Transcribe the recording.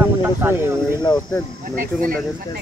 ఇలా వస్తే మంచిగా ఉండదు.